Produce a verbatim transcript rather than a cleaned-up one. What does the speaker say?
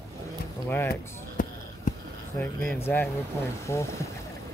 Relax. It's like me and Zach, we're playing pool.